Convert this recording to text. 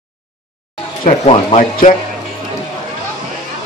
Check one, mic check.